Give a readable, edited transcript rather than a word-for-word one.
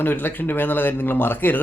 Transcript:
1 ലക്ഷം രൂപ എന്നുള്ള കാര്യം നിങ്ങൾ മറക്കരുത്.